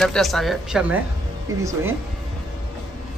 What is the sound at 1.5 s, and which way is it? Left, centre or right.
Speech, centre.